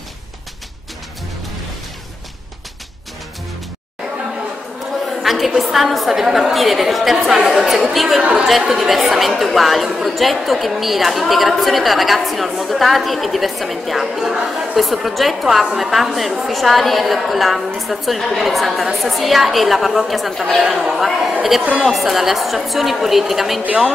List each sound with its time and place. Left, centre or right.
5.0 s a sound: centre
5.6 s a woman's voice: centre
8.2 s a woman's voice: right
8.5 s a woman's voice: centre